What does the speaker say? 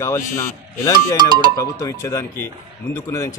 కావాల్సిన ఎలాంటి అయినా కూడా ప్రభుత్వం ఇచ్చేదానికి ముందుకున్నదని.